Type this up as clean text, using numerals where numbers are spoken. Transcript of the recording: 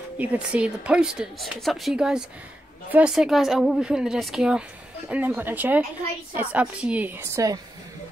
You could see the posters. It's up to you guys. First set, guys, I will be putting the desk here and then putting a chair. It's up to you. So.